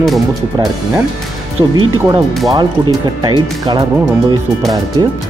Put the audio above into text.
ரொம்ப சூப்பராக இருக்குங்க. ஸோ வீட்டுக்கோட வால் கூட்டியிருக்க டைல்ஸ் கலரும் ரொம்பவே சூப்பராக இருக்குது.